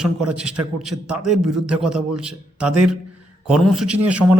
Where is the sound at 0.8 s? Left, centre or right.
Centre.